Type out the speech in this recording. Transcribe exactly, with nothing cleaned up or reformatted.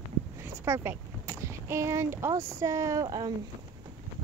It's perfect. And also, um,